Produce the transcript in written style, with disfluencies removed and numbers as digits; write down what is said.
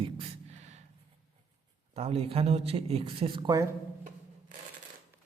6। তাহলে এখানে হচ্ছে এক্স স্কোয়ার।